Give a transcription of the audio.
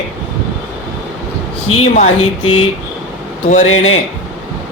ही माहिती त्वरेने.